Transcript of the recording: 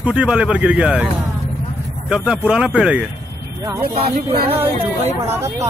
Scooty वाले पर गिर गया है। कब तक पुराना पेड़ है ये? ये काफी पुराना है, झुका ही पड़ा था।